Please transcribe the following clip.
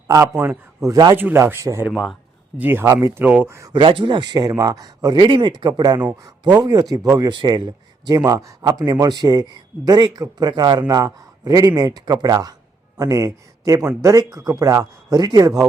આ પણ રાજુલા શહેરમાં. જી હા મિત્રો, રાજુલા શહેરમાં રેડીમેડ કપડાનો ભવ્યથી ભવ્ય સેલ, જેમાં આપને મળશે દરેક પ્રકારના રેડીમેડ કપડાં અને તે પણ દરેક કપડાં રિટેલ ભાવ.